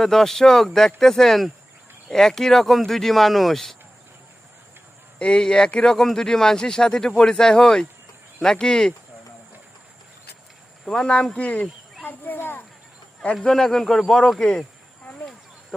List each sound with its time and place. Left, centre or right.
0.0 s speech: centre
5.2 s speech: centre
10.8 s speech: centre
11.3 s speech: left
12.0 s speech: left
13.4 s speech: centre